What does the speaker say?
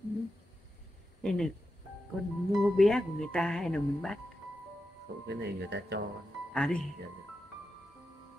Đây là con mua bé của người ta hay là mình bắt? Không, cái này người ta cho. À đi. Dạ, dạ.